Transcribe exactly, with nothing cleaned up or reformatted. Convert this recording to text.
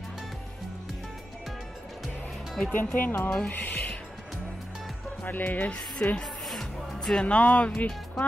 oitenta e nove. Olha aí, esse dezenove,